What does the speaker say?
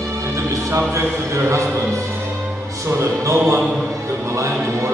And to be subject to their husbands, so that no one will malign the word.